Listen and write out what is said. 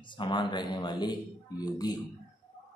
समान रहने वाले योगी हो।